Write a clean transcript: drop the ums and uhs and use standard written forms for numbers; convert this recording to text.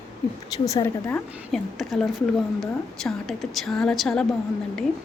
ఇప్పుడు చూసారు కదా ఎంత కలర్ఫుల్గా ఉందో చాట్ అయితే చాలా చాలా బాగుందండి.